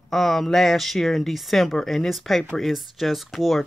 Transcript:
last year in December, and this paper is just gorgeous.